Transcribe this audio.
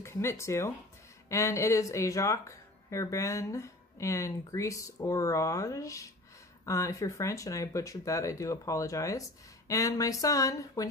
Commit to. And it is a Jacques Herbin and Gris Orage. If you're French and I butchered that, I do apologize. And my son, when